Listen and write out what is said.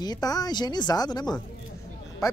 Aqui tá higienizado, né, mano? Pai,